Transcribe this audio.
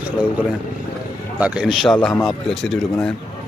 Subscribe करें ताकि इंशाअल्लाह हम आपके अच्छी वीडियो बनाएँ।